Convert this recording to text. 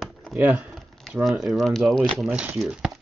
Yeah, it runs all the way till next year.